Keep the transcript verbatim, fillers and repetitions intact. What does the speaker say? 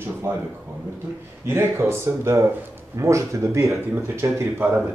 Flyback konvertor i rekao sam da možete da birate, imate četiri parametra.